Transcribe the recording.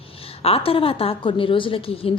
ఆ తర్వాత కొన్ని రోజులకి హిందూ